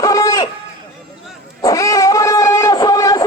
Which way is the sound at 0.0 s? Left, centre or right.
Centre.